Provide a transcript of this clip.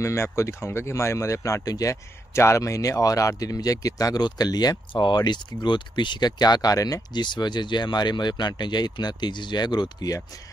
में मैं आपको दिखाऊंगा कि हमारे मदर प्लांट ने जो है 4 महीने और 8 दिन में जो है कितना ग्रोथ कर लिया है और इसकी ग्रोथ के पीछे का क्या कारण है जिस वजह से जो है हमारे मदर प्लांट ने जो है इतना तेज़ी से जो है ग्रोथ किया है।